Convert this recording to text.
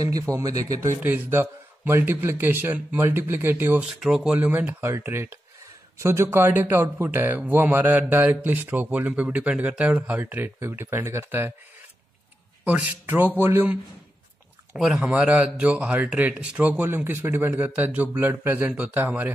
की फॉर्म में देखें तो it is the multiplicative of stroke volume and heart rate. So जो कार्डियक आउटपुट है वो हमारा directly stroke volume पे भी डिपेंड करता है और हार्ट रेट पे भी डिपेंड करता है। और स्ट्रोक वॉल्यूम और हमारा जो heart rate, stroke volume किस पे डिपेंड करता है, जो ब्लड प्रेजेंट होता है हमारे।